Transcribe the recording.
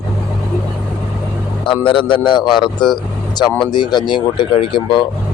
അന്നേരം തന്നെ വറുത്ത് ചമ്മന്തിയും കഞ്ഞിയും കൂട്ടി കഴിക്കുമ്പോൾ.